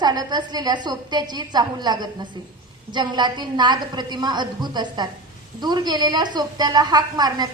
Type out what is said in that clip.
चालत असलेल्या सोबत्याची चाहूल लागत नसे. जंगलातील नाद प्रतिमा अद्भुत असतात. दूर गेलेल्या सोबत्याला हाक मारण्या.